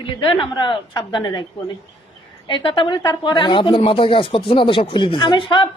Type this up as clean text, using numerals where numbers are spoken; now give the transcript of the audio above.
দেন, আমরা সাবধানে রাখবো না। এই কথা বলি। তারপরে আমি আপনার মাথায় কাজ করতেছেন, আপনি সব খুলে দিয়েছেন। আমি সব।